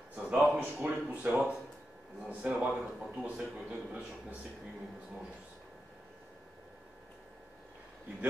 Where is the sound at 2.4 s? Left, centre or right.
Centre.